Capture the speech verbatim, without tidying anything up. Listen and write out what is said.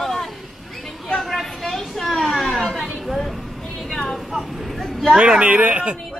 Thank you. Congratulations. There you go. Good job. We don't need it.